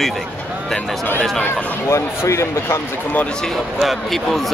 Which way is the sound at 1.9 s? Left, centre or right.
Left.